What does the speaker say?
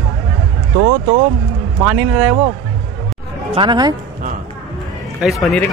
तो मान ही नहीं रहे वो। खाना खाएं? हाँ। गाइस पनीर।